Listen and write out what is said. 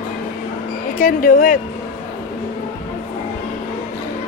You can do it.